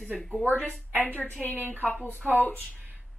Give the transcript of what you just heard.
She's a gorgeous, entertaining couples coach.